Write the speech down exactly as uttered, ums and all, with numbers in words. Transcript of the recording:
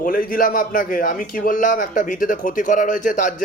বলেই দিলাম আপনাকে, আমি কি বললাম, একটা ভিটেতে ক্ষতি করা রয়েছে, তার।